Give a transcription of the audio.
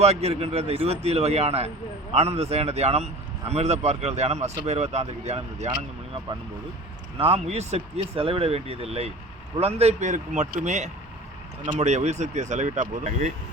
உருவாக்கி இருக்கின்ற இந்த 27 வகையான ஆனந்த சயன தியானம், அமிர்த பார்க்கல் தியானம், அஷ்டபைரவ தாந்திரிக தியானம், இந்த தியானங்கள் மூலியமாக பண்ணும்போது நாம் உயிர் சக்தியை செலவிட வேண்டியதில்லை. குழந்தை பேருக்கு மட்டுமே நம்முடைய உயிர் சக்தியை செலவிட்டால் போதும். ஆகவே